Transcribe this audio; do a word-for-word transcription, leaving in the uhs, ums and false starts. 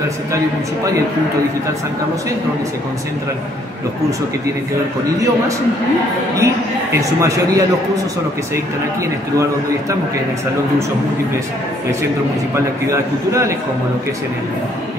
Universitario Municipal y el Punto Digital San Carlos Centro, donde se concentran los cursos que tienen que ver con idiomas, y en su mayoría los cursos son los que se dictan aquí en este lugar donde hoy estamos, que es en el Salón de Usos Múltiples del Centro Municipal de Actividades Culturales, como lo que es en el